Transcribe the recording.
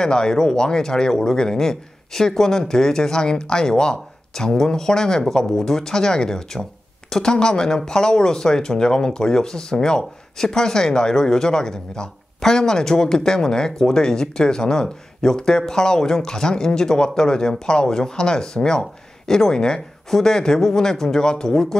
나이로 왕의 자리에 오르게 되니 실권은 대제사장인 아이와 장군 호렘헤브가 모두 차지하게 되었죠. 투탕카멘은 파라오로서의 존재감은 거의 없었으며 18세의 나이로 요절하게 됩니다. 8년 만에 죽었기 때문에 고대 이집트에서는 역대 파라오 중 가장 인지도가 떨어진 파라오 중 하나였으며 이로 인해 후대 대부분의 군주가 도굴꾼